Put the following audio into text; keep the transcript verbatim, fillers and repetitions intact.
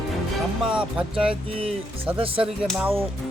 ನಮ್ಮ ಪಂಚಾಯತಿ ಸದಸ್ಯರಿಗೆ ನಾವು.